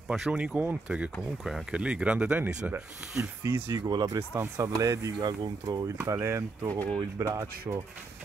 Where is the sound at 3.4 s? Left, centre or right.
Right.